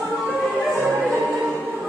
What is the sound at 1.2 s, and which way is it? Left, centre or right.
Music, centre.